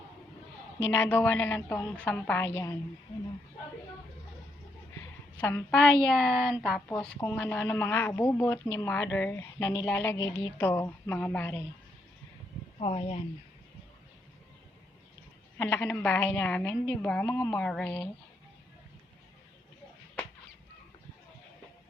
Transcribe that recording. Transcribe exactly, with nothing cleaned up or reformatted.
Ginagawa na lang tong sampayan. You know. Sampayan, tapos kung ano-ano mga abubot ni mother na nilalagay dito, mga mare. O, ayan. Ang laki ng bahay namin, di ba, mga mare?